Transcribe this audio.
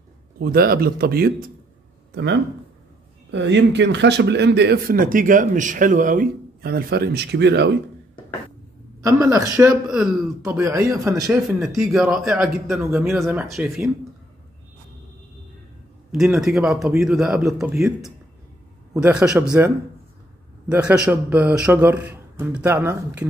وده قبل التبييض. تمام. يمكن خشب ال MDF النتيجة مش حلوة قوي، يعني الفرق مش كبير قوي. اما الاخشاب الطبيعية فأنا شايف النتيجة رائعة جدا وجميلة زي ما إحنا شايفين. دي النتيجة بعد التبييض، وده قبل التبييض، وده خشب زان، ده خشب شجر من بتاعنا يمكن.